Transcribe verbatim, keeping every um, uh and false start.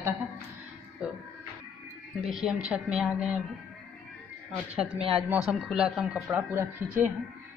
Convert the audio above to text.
है। तो देखिए हम छत में आ गए हैं अभी, और छत में आज मौसम खुला तो हम कपड़ा पूरा खींचे हैं।